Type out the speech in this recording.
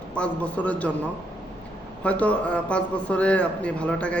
5 বছরের জন্য। হয়তো 5 বছরে আপনি ভালো টাকা।